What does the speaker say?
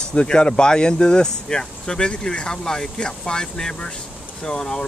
That got to buy into this? Yeah. So basically we have like, 5 neighbors. So on our